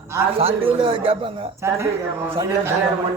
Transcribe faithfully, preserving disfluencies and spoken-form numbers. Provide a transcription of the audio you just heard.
சண்டையில் கேட்பாங்க. சண்டை கேட்பாங்க. கல்யாணம்.